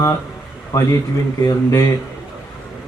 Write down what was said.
Palliative and കെയറിന്റെ.